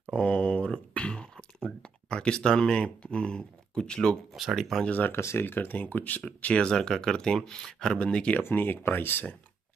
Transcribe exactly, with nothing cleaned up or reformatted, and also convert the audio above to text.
और पाकिस्तान में कुछ लोग साढ़े पाँच हज़ार का सेल करते हैं, कुछ छः हज़ार का करते हैं। हर बंदे की अपनी एक प्राइस है।